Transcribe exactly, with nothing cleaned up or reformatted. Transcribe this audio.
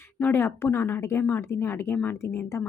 ನೋಡಿ, ಅಪ್ಪು ನಾನು ಅಡುಗೆ ಮಾಡ್ತೀನಿ ಅಡುಗೆ ಮಾಡ್ತೀನಿ ಅಂತ.